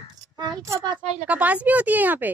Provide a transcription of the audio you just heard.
हाँ, कपास भी होती है यहाँ पे।